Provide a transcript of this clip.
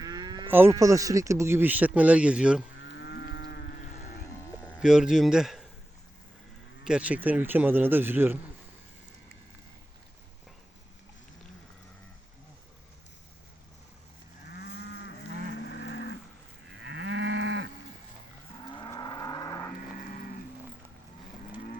Avrupa'da sürekli bu gibi işletmeler geziyorum. Gördüğümde gerçekten ülkem adına da üzülüyorum.